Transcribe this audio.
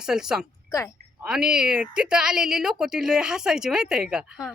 असेल सांग. काय? आणि तिथं आलेली लोक ती लय हसायची, माहित आहे का? हा.